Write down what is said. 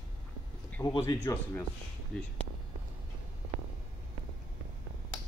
Acum poți fi jos să filmez. Aici.